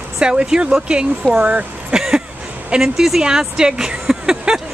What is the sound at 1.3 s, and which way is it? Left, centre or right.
Speech, right.